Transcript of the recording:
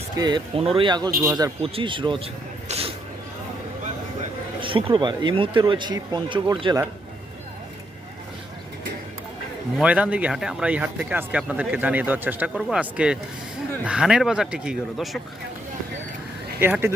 আজকে 15ই আগস্ট 2025 রোজ শুক্রবার। এই মুহূর্তে রয়েছি পঞ্চগড় জেলার ময়দানদিঘি হাটে। আমরা এই হাট থেকে আজকে আপনাদেরকে জানিয়ে দেওয়ার চেষ্টা করব আজকে ধানের বাজারটি কী গেল। দর্শক, এই হাটটি